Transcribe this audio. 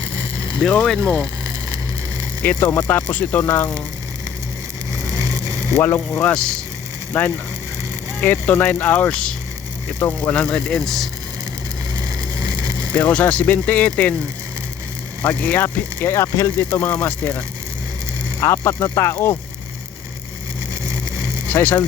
Biruin mo, ito matapos ito ng 8 oras, 9, 8 to 9 hours itong 100 inch. Pero sa 70-18, pag i-upheld dito mga master, apat na tao sa isang